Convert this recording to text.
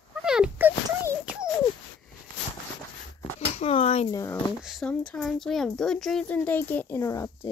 I had a good dream too. Oh, I know. Sometimes we have good dreams and they get interrupted.